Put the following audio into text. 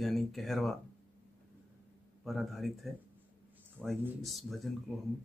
यानी कहरवा पर आधारित है। तो आइए इस भजन को हम।